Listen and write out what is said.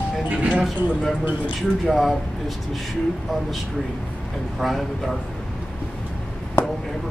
And you have to remember that your job is to shoot on the street and cry in the dark room. Don't ever